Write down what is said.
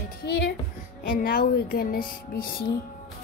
Right here, and now we're gonna be seeing.